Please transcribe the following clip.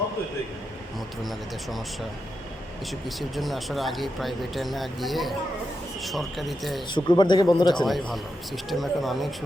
মূত্রনালীতে সমস্যা, এসব কিছুর জন্য আসলে আগেই প্রাইভেটে না গিয়ে সরকারিতে শুক্রবার থেকে বন্ধ রাখছেন? যাওয়াই ভালো। সিস্টেম এখন অনেক।